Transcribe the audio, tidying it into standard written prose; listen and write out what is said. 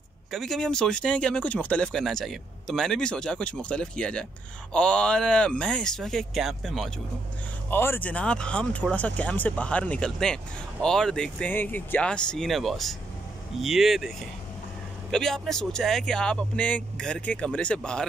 कभी कभी हम सोचते हैं कि हमें कुछ मुख्तलिफ़ करना चाहिए, तो मैंने भी सोचा कुछ मुख्तलिफ़ किया जाए और मैं इस वक्त एक कैंप में मौजूद हूँ। और जनाब हम थोड़ा सा कैंप से बाहर निकलते हैं और देखते हैं कि क्या सीन है बॉस। ये देखें, कभी आपने सोचा है कि आप अपने घर के कमरे से बाहर